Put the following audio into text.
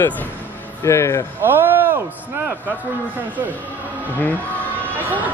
Yeah. Oh, snap. That's what you were trying to say. Mm-hmm.